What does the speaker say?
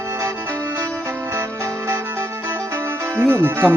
เรื่องกำ